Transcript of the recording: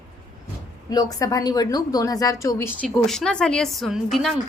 लोकसभा निवडणूक 2024ची घोषणा झाली असून दिनांक.